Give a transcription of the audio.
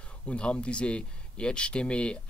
Und haben diese Erdstämme